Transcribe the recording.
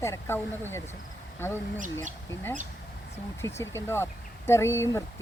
തിരക്കാവുന്നൊക്കെ വിചാരിച്ചു, അതൊന്നുമില്ല. പിന്നെ സൂക്ഷിച്ചിരിക്കുന്നതോ അത്രയും വൃത്തി.